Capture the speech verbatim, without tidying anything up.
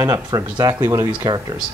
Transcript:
Up for exactly one of these characters.